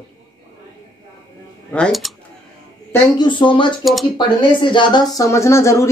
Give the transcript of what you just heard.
Right. Thank you so much, क्योंकि पढ़ने से ज्यादा समझना जरूरी।